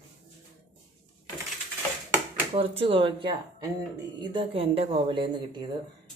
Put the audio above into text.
കുറച്ച് കോവയ്ക്ക, ഇതൊക്കെ എന്റെ കോവലേന്ന് കിട്ടിയത്.